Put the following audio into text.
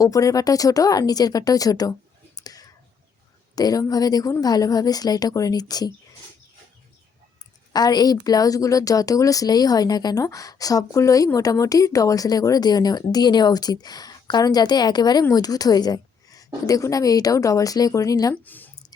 ওপরের পাটটাও ছোটো আর নিচের পাটটাও ছোটো। তো এরমভাবে দেখুন ভালোভাবে সেলাইটা করে নিচ্ছি। আর এই ব্লাউজগুলো যতগুলো সেলাই হয় না কেন সবগুলোই মোটামুটি ডবল সেলাই করে দিয়ে নেওয়া উচিত, কারণ যাতে একেবারে মজবুত হয়ে যায়। দেখুন আমি এইটাও ডবল সেলাই করে নিলাম।